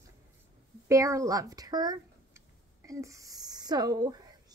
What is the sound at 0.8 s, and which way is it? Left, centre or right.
Speech, centre.